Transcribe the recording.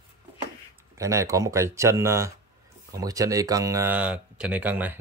Cái này có một cái chân, có một cái chân e căng, chân e căng này.